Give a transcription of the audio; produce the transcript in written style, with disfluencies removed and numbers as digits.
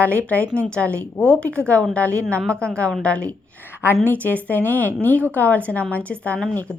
ప్రయత్నించాలి, ఓపికగా ఉండాలి, నమ్మకంగా ఉండాలి. అన్నీ చేస్తేనే నీకు కావాల్సిన మంచి స్థానం నీకు.